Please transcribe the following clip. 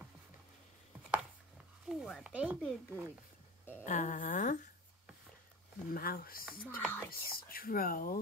Ooh, a baby boot. A mouse took a stroll.